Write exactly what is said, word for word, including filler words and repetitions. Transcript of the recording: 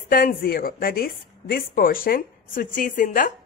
Than zero, that is this portion, switch is in the